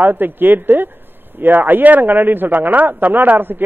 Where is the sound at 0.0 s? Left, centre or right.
Right.